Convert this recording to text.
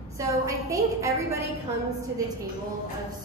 So I think everybody comes to the table of